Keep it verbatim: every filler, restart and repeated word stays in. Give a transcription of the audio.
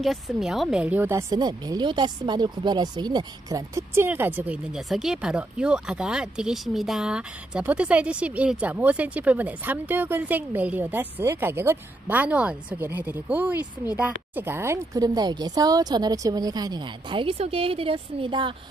생겼으며 멜리오다스는 멜리오다스만을 구별할 수 있는 그런 특징을 가지고 있는 녀석이 바로 요 아가 되겠습니다. 자, 포트 사이즈 십일 점 오 센티미터 풀분의 삼두근생 멜리오다스 가격은 만 원 소개를 해드리고 있습니다. 시간 구름다육에서 전화로 주문이 가능한 다육이 소개해드렸습니다.